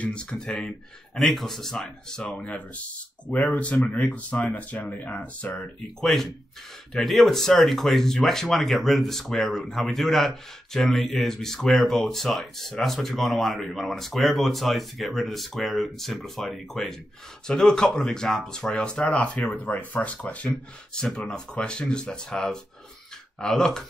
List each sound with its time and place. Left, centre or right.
0.0 s speech: centre
2.2 s speech: centre
5.9 s speech: centre